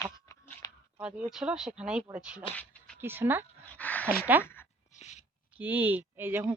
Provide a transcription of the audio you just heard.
পা দিয়েছিল, সেখানেই পড়েছিল। কিছু না ফোনটা কি এই যখন।